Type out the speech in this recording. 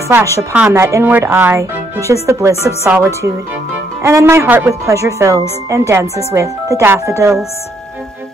Flash upon that inward eye, which is the bliss of solitude, and then my heart with pleasure fills, and dances with the daffodils.